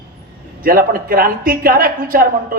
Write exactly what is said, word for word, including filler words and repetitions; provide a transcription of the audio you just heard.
ज्याला आपण क्रांतिकारक विचार म्हणतो.